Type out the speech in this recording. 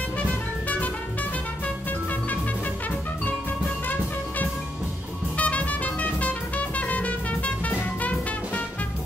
(no speech)